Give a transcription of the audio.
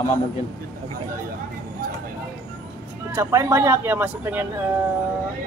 Mungkin. Pencapaian banyak ya, masih pengen.